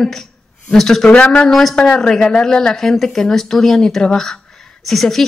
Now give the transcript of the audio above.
Nuestros programas no es para regalarle a la gente que no estudia ni trabaja. Si se fijan,